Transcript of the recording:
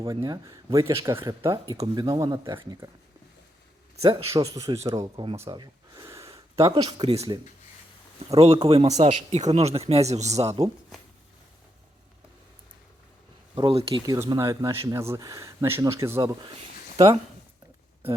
Витяжка хребта і комбінована техніка. Це що стосується роликового масажу. Також в кріслі роликовий масаж ікроножних м'язів ззаду. Ролики, які розминають наші м'язи, наші ножки ззаду. Та